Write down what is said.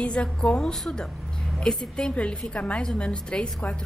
Com o Sudão. Esse templo ele fica a mais ou menos 3, 4